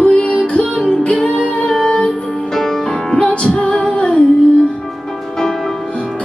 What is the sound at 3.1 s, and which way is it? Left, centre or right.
Music, left.